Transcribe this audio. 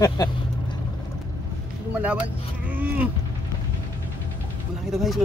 Lumalaban. Malaki to guys.